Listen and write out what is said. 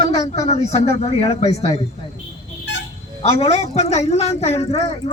ಅಂತ ನಾನು ಈ ಸಂದರ್ಭದಲ್ಲಿ ಹೇಳಕ್ ಬಯಸ್ತಾ ಇದ್ದೀನಿ. ಆ ಒಳ ಒಪ್ಪಂದ ಇಲ್ಲ ಅಂತ ಹೇಳಿದ್ರೆ.